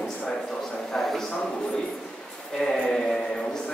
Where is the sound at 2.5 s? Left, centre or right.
Centre.